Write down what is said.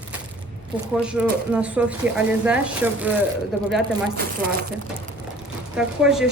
Похожу на Софті Алізе, щоб додати мастер-класи. Також я